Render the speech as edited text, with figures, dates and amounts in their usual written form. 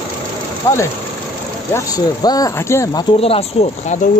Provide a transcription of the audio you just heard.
Qalay? Yaxshi. Va aka, motorda расход, ходовой.